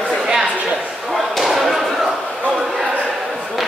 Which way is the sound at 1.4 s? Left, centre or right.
Centre.